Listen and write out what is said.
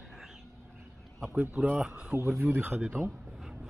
आपको एक पूरा ओवरव्यू दिखा देता हूँ।